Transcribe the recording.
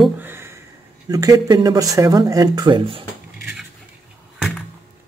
Locate pin number 7 and 12.